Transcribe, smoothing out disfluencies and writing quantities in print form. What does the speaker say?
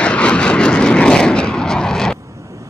(no speech)